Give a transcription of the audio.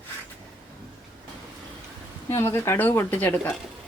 ഇനി നമുക്ക് കടുക് പൊട്ടിച്ചെടുക്കാം.